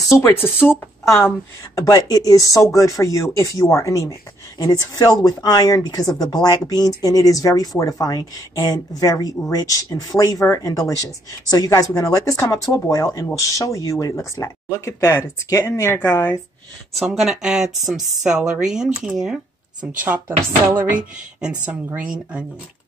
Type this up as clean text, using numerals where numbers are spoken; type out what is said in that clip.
Super, it's a soup, but it is so good for you if you are anemic. And it's filled with iron because of the black beans, and it is very fortifying and very rich in flavor and delicious. So you guys, we're going to let this come up to a boil and we'll show you what it looks like. Look at that. It's getting there, guys. So I'm going to add some celery in here, some chopped up celery and some green onion.